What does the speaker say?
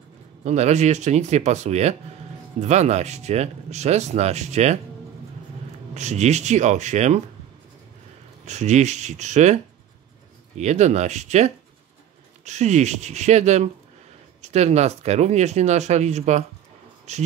No na razie jeszcze nic nie pasuje. 12, 16, 38, 33, 11, 37, 14 również nie nasza liczba.